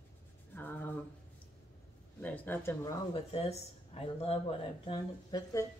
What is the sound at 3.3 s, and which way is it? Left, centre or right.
Speech, left.